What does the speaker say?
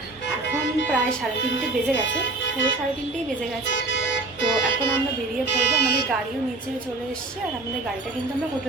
এখন প্রায় 3:30 বেজে গেছে, পুরো 3:30 বেজে গেছে। তো এখন আমরা বেরিয়ে পড়বো। আমাদের গাড়িও নিচে চলে এসছে, আর আমাদের গাড়িটা কিন্তু আমরা হোটেল।